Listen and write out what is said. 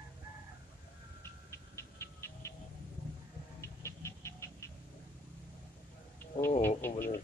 Oh, bener.